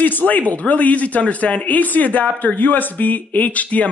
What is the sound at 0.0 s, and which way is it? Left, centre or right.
Speech, left.